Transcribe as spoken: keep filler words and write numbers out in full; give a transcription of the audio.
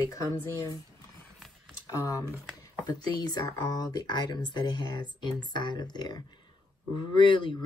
It comes in. Um, but these are all the items that it has inside of there. Really,